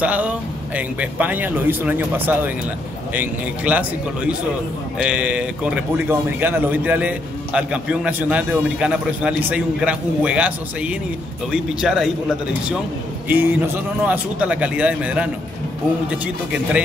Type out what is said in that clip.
En España, lo hizo el año pasado en el Clásico, lo hizo con República Dominicana, lo vi tirarle al campeón nacional de Dominicana Profesional Licey un juegazo, 6 innings, lo vi pichar ahí por la televisión y nosotros nos asusta la calidad de Medrano, un muchachito que entrena.